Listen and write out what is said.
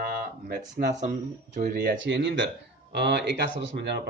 મેથ્સના સમ જોઈ રહ્યા છીએ. એની અંદર એક આ સરસ મજાનો.